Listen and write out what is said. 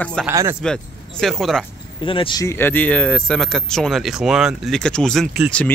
صح أنا ثبات سير خذ راحتك. إذا هذا الشيء هذه سمكة تونه الاخوان اللي كتوزن 300.